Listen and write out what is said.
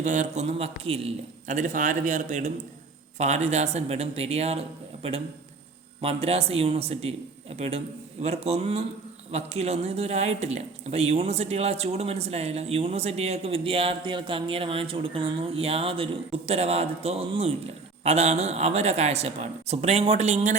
പേർക്കൊന്നും വക്കീലില്ല. അതിൽ ഭാരതിയാർ പെടും, ഭാരതിദാസൻ പെടും, പെരിയാർ പെടും, മദ്രാസ് യൂണിവേഴ്സിറ്റി പെടും. ഇവർക്കൊന്നും വക്കീലൊന്നും ഇതുവരെ ആയിട്ടില്ല. അപ്പോൾ യൂണിവേഴ്സിറ്റികളെ ചൂട് മനസ്സിലായല്ലോ. യൂണിവേഴ്സിറ്റികൾക്ക് വിദ്യാർത്ഥികൾക്ക് അംഗീകാരം വാങ്ങിച്ചു കൊടുക്കണമെന്ന് യാതൊരു ഉത്തരവാദിത്വം ഒന്നുമില്ല. അതാണ് അവരെ കാഴ്ചപ്പാട്. സുപ്രീം കോടതിയിൽ ഇങ്ങനെ.